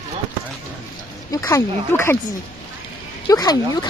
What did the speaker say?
又看鱼又看鸡，又看鱼又看。